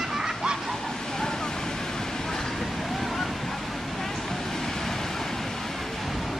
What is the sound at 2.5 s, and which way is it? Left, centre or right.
Boat, centre.